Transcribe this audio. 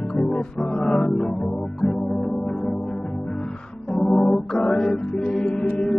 Kuo fano hoko, ʻo kae.